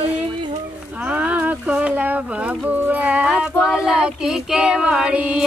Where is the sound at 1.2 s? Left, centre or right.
Centre.